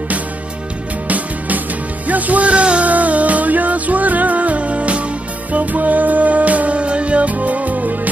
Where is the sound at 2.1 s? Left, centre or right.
Right.